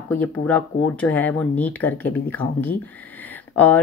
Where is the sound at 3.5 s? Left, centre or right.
Centre.